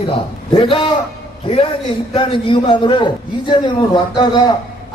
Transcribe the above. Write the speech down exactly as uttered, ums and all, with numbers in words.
내가 계양에 있다는 이유만으로 이재명은 왔다가.